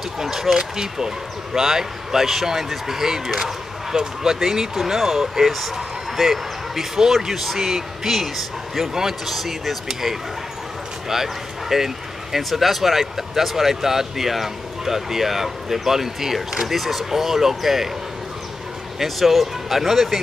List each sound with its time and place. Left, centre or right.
0.6 s speech: centre
11.7 s speech: centre
19.0 s speech: centre